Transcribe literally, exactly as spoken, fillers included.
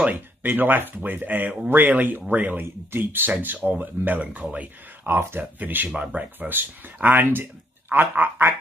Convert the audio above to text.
Been left with a really, really deep sense of melancholy after finishing my breakfast. And I, I, I,